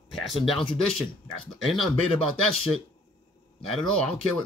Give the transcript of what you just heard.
Passing down tradition. Ain't nothing beta about that shit. Not at all. I don't care what.